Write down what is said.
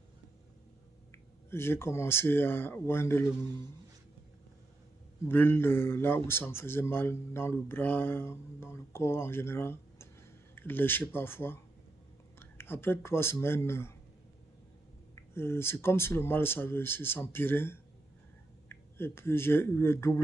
J'ai commencé à oindre l'huile là où ça me faisait mal, dans le bras, dans le corps en général, lécher parfois. Après 3 semaines, c'est comme si le mal s'empirait. Et puis j'ai eu un double.